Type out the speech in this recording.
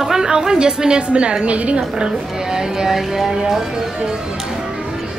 Aku kan Jasmine yang sebenarnya, jadi nggak perlu. Ya, oke.